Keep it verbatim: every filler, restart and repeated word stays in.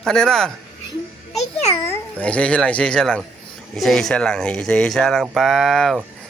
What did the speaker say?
Kanira. Isa-isa lang, isa-isa lang. Isa-isa lang, isa-isa lang, Pao.